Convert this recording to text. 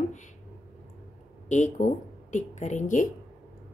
ए को टिक करेंगे।